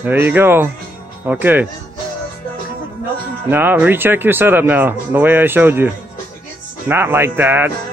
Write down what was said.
There you go. Okay. Now recheck your setup now, the way I showed you. Not like that.